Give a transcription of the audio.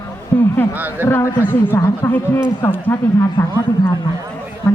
แต่เราจะสื่อสารไปแค่สองชาติพันธุ์สามชาติพันธุ์นะมัน